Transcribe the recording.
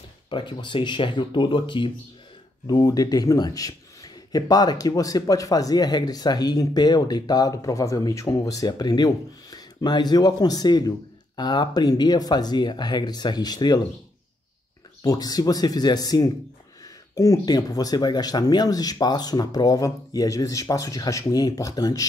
Para que você enxergue o todo aqui do determinante. Repara que você pode fazer a regra de Sarrus em pé ou deitado, provavelmente como você aprendeu, mas eu aconselho a aprender a fazer a regra de Sarrus estrela, porque se você fizer assim, com o tempo você vai gastar menos espaço na prova, e às vezes espaço de rascunho é importante.